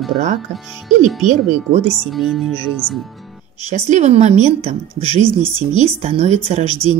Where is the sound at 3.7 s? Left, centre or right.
Right.